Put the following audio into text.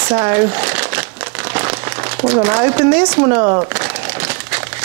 So we're going to open this one up.